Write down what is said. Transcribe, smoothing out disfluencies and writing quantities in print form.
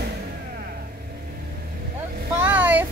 Five.